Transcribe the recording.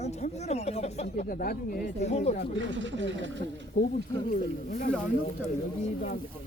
이게 이제 나중에 저희가 고분 투를 하려고 해요. 여기다.